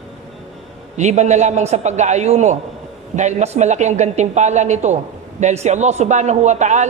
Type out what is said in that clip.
Liban na lamang sa pag-aayuno, dahil mas malaki ang gantimpala nito, dahil si Allah subhanahu wa ta'ala.